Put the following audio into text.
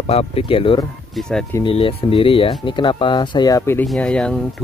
Pabrik ya lur, bisa dinilai sendiri ya. Ini kenapa saya pilihnya yang